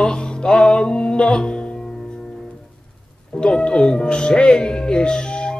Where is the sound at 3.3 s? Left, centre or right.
Centre.